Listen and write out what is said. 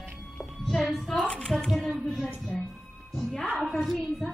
Często za cenę wyrzeczeń. Czy ja okazuję im